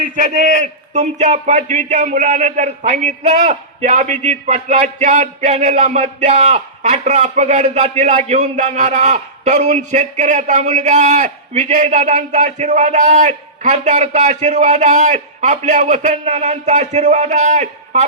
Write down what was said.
परिषदेत तुमच्या पाचवीच्या मुलानं जर सांगितलं की अभिजित पाटलाच्या पॅनलला मत द्या, 18 पगड जातीला घेऊन जाणारा तरुण शेतकऱ्याचा मुलगा आहे, विजयदादांचा आशीर्वाद आहे, खासदारचा आशीर्वाद आहे, आपल्या वसंतनानांचा आशीर्वाद आहे.